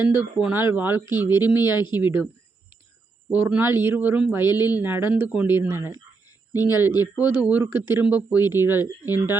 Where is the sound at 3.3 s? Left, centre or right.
Centre.